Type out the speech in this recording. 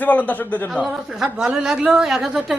বলেন দর্শকদের জন্য। আল্লাহর খাট ভালো লাগলো, 1000 টাকা।